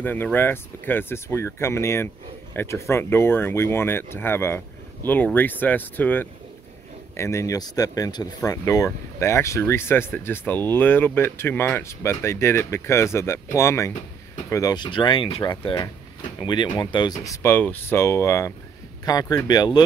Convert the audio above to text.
Than the rest, because this is where you're coming in at your front door, and we want it to have a little recess to it, and then you'll step into the front door. They actually recessed it just a little bit too much, but they did it because of that plumbing for those drains right there, and we didn't want those exposed. So concrete would be a little